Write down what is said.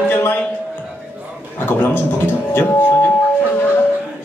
Gentlemen. ¿Acoplamos un poquito? ¿Yo? ¿Soy yo?